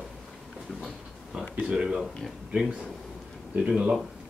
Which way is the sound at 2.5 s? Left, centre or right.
Right.